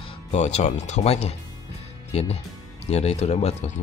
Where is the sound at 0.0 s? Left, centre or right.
Left.